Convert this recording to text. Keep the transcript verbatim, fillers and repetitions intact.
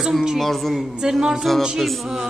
Մարզում Ձեր մարզում չի։